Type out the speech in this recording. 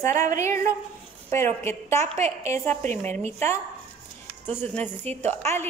A abrirlo, pero que tape esa primer mitad. Entonces necesito.